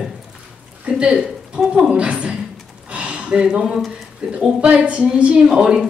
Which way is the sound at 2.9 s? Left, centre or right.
Right.